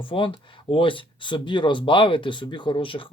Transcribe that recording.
Фонд, ось собі розбавити, собі хороших.